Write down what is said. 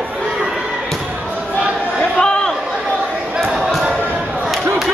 Get ball!